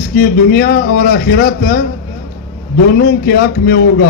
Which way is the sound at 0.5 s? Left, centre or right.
Left.